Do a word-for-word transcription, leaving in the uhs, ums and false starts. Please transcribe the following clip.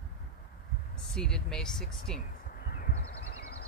Seeded May sixteenth.